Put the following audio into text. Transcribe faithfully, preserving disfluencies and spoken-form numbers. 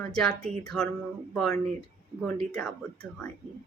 জাতি, ধর্ম, বর্ণের গণ্ডিতে আবদ্ধ হয়নি।